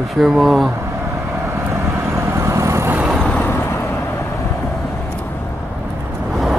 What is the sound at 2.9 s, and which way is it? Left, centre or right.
Vehicle, right.